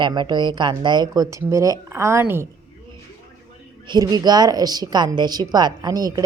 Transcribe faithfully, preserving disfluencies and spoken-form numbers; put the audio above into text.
Tomato आहे, कांदा आहे, कोथिंबीर आहे आणि हिरवीगार अशी कांद्याची पात. आणि इकडे.